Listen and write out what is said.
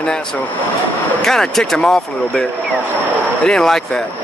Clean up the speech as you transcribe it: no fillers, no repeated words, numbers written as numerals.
That, so kind of ticked them off a little bit. They didn't like that.